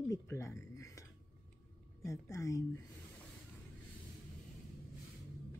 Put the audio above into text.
Plan that I'm.